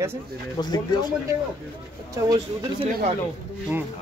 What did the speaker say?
बस लिख दिया। अच्छा, वो उधर से लिखा लो।